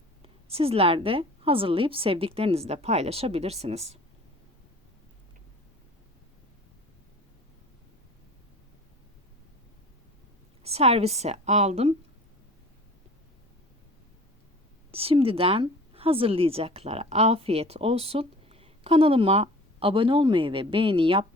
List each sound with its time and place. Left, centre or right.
0.2 s a woman's voice: right
10.6 s a woman's voice: right
14.9 s a woman's voice: right